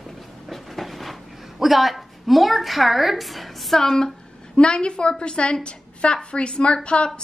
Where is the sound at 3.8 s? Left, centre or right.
Centre.